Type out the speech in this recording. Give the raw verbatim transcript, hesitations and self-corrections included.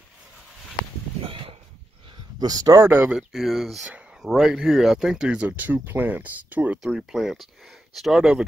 The start of it is right here. I think these are two plants, two or three plants. Start of it.